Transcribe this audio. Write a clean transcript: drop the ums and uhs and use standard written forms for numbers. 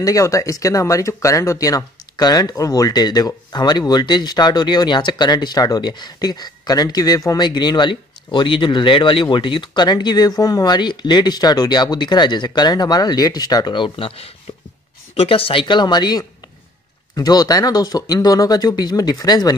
अंदर क्या होता है, इसके अंदर हमारी जो करंट होती है ना, करंट और वोल्टेज, देखो हमारी वोल्टेज स्टार्ट हो रही है और यहाँ से करंट स्टार्ट हो रही है, ठीक है। करंट की वेव फॉर्म है ग्रीन वाली और ये जो रेड वाली वोल्टेज, तो करंट की वेव फॉर्म हमारी लेट स्टार्ट हो रही है, आपको दिख रहा है जैसे करंट हमारा let start हो रहा है उठना। तो क्या साइकिल हमारी जो होता है ना दोस्तों, इन दोनों का जो बीच में डिफरेंस बन